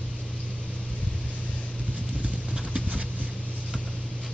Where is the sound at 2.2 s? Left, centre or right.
Right.